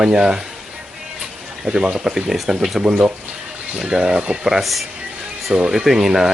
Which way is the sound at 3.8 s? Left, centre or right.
Right.